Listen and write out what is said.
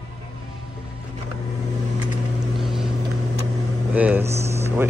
This, what